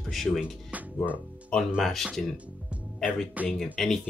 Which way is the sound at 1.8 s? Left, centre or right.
Centre.